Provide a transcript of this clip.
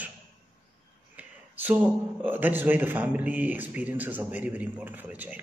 So that is why the family experiences are very, very important for a child.